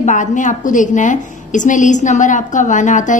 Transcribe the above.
बाद में आपको देखना है, इसमें लीस्ट नंबर आपका 1 आता है।